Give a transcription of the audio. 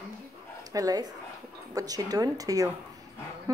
Hello, what's she doing to you?